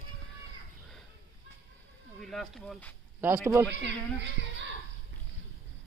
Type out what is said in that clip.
अभी last ball. Last ball. बच्चे जो है ना।